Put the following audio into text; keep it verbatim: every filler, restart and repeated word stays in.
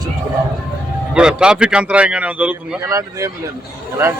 ఇప్పుడు ట్రాఫిక్ అంతరాయంగానే ఏమైనా జరుగుతుందా? ఎలాంటిది ఏం లేదు, ఎలాంటి.